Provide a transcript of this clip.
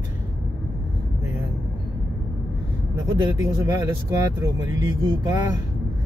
Ayan. Naku, darating ko sa bahay alas 4, maliligo pa.